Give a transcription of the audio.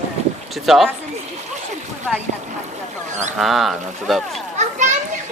Czy co? Razem z Wikusiem pływali na tym aligatorze. Aha, no to dobrze.